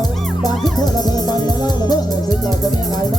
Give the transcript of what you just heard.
บางที่เธอละเบอไปแล้วเล่าละเบอเออซื้อเก่าจะไม่อาย